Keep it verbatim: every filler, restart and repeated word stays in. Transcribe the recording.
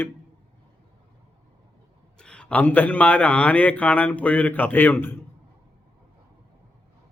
അന്ധന്മാർ ആനയെ കാണാൻ പോയൊരു കഥയുണ്ട്.